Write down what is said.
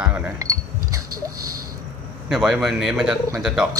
ก่อนนะ เนี่ยไว้วันนี้มันจะ drop.